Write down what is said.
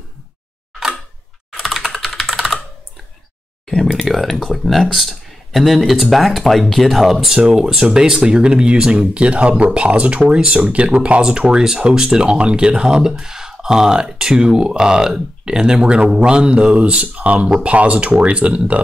Okay, I'm going to go ahead and click next. And then it's backed by GitHub. So basically you're going to be using GitHub repositories, so Git repositories hosted on GitHub, and then we're going to run those repositories, the